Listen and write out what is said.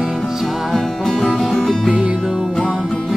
Time, I wish you could be the one for me.